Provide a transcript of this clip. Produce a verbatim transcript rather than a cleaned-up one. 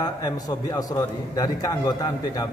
M. Sobi Asrori dari keanggotaan P K B.